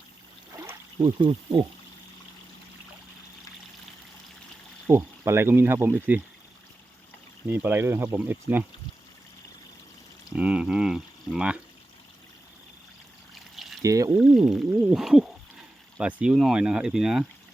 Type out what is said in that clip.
อุ้ยอุ้ยโอ้ โอ้ปลาไหลก็มีนะครับผม FC มีปลาไหลด้วยนะครับผม FC นะ มา เจอู้อู้ปลาซิวหน่อยนะครับ FC นะ